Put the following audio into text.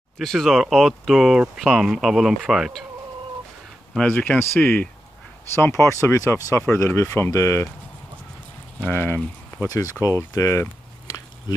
This is our outdoor plum, Avalon Pride. And as you can see, some parts of it have suffered a little bit from the what is called the